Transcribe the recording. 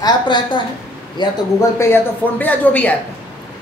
App रहता है, या तो गूगल पे या तो फ़ोन पे या जो भी ऐप है।